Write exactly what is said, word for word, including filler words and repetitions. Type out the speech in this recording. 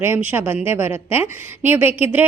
ಅಂಶ ಬಂದೇ ಬರುತ್ತೆ. ನೀವು ಬೇಕಿದ್ದರೆ.